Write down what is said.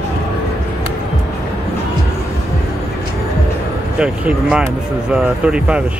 Gotta keep in mind, this is 35 a